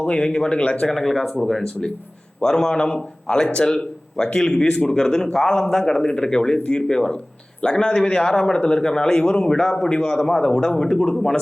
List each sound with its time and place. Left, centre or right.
0.2 s speech: left
0.9 s a man's voice: centre